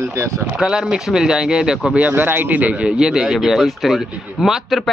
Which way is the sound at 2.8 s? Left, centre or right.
Centre.